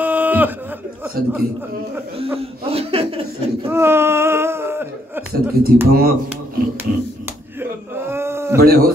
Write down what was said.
صدقے، صدقے، صدقے تھی پواں۔ بڑے۔